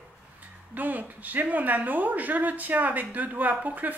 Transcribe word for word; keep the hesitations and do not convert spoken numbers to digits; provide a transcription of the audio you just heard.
Donc j'ai mon anneau, je le tiens avec deux doigts pour que le